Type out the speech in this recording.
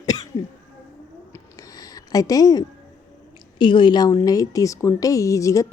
అయితే ఇగో ఇలా ఉన్నాయి, తీసుకుంటే ఈజీగా.